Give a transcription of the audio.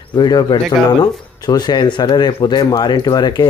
Video పెడుతున్నాను, చూసి అయినా సరే రేపు ఉదయం 6 వరకే.